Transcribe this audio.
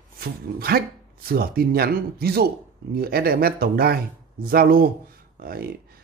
Hack sửa tin nhắn, ví dụ như SMS tổng đài, Zalo. Đấy.